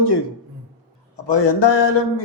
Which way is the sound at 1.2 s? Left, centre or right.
Left.